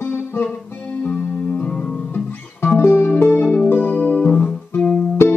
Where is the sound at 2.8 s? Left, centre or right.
Left.